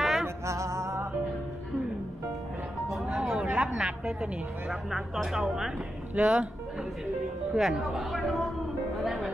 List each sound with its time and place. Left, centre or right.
0.0 s music: centre
0.5 s music: right
3.2 s a sound: centre
3.6 s a woman's voice: centre
7.5 s speech: centre
8.9 s music: centre